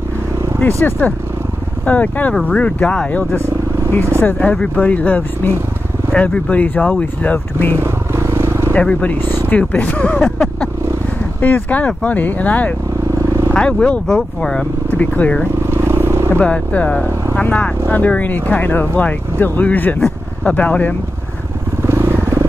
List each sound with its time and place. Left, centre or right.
0.7 s speech: left
1.9 s speech: left
3.3 s vehicle: right
4.4 s speech: centre
7.8 s vehicle: right
8.7 s speech: left
10.2 s vehicle: centre
11.4 s speech: left
15.6 s vehicle: right
16.3 s speech: centre
17.4 s vehicle: centre
17.9 s speech: left
21.8 s vehicle: right